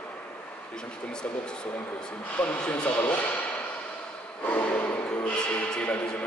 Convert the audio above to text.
Les gens qui connaissent la boxe sauront que c'est pas non plus un faire-valoir. Donc c'était la deuxième.